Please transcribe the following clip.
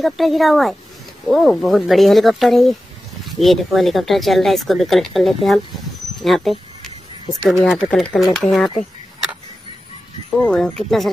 Helicopter गिरा हुआ है। ओ बहुत बड़ी हेलीकॉप्टर है ये। ये देखो हेलीकॉप्टर चल रहा है, इसको भी कलेक्ट कर लेते हैं हम यहाँ पे, इसको भी यहाँ पे कलेक्ट कर लेते हैं यहाँ पे। ओ कितना सारा।